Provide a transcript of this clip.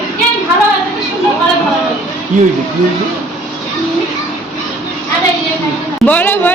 কেন ভালো হয়, সুন্দর করে ভালো লাগে। কি হয়েছে, কি হয়েছে? আরে ইয়ে। বলো।